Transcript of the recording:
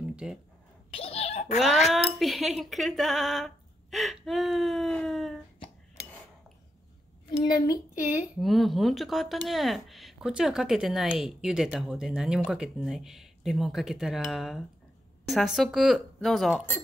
見て。わー、ピンクだ。みんな見て。うん、ほんと変わったね。こっちはかけてない、茹でた方で何もかけてない。レモンかけたら。早速、どうぞ。